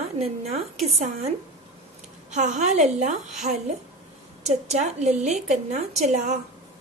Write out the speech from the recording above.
नन्ना किसान, हाहा लल्ला हल, चच्चा लल्ले कन्ना चला।